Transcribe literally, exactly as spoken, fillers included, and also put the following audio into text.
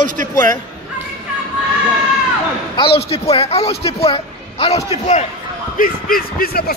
Allonge tes poings. Allonge tes poings, allonge tes poings, allonge tes poings. Vise, vise, vise la.